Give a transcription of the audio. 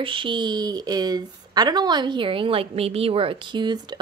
She is, I don't know what I'm hearing, like maybe you were accused